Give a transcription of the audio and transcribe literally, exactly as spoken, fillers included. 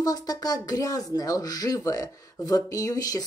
У вас такая грязная, лживая, вопиющая.